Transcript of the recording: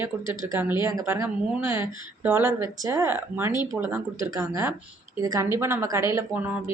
கொடுத்துட்ருக்காங்க இல்லையா? அங்கே பாருங்கள், $3 வச்ச மணி போல் தான் கொடுத்துருக்காங்க. இது கண்டிப்பாக நம்ம கடையில் போனோம்.